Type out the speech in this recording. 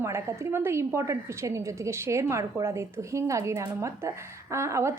ಮಾಡಕತ್ತೀನಿ. ಒಂದು ಇಂಪಾರ್ಟೆಂಟ್ ವಿಷಯ ನಿಮ್ಮ ಜೊತೆಗೆ ಶೇರ್ ಮಾಡ್ಕೊಳ್ಳೋದಿತ್ತು. ಹೀಗಾಗಿ ನಾನು ಮತ್ತೆ ಅವತ್ತು.